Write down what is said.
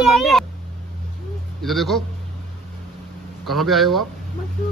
इधर देखो, कहाँ पे आए हो आप?